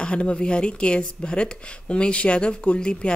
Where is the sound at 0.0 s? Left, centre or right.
Left.